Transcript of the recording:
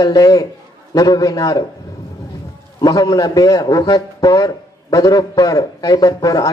நிறுவினார். முகமது நபி உஹத் போர், பத்ரு போர், கைபர் போர்.